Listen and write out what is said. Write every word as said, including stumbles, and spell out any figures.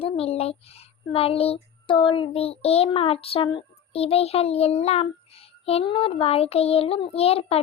இல்லை. வலி, தோல்வி, ஏமாற்றம் இவைகள் எல்லாம் எல்லோர் வாழ்க்கையிலும் ஏற்படும்.